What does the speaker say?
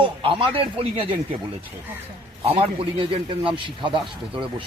আমাদের পোলিং এজেন্টকে বলেছে। আমার পোলিং এজেন্টের নাম শিখা দাস, ভেতরে বসে।